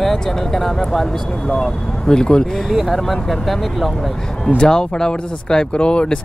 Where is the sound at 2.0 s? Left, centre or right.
Centre.